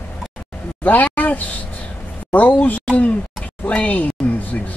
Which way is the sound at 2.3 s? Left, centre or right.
Left.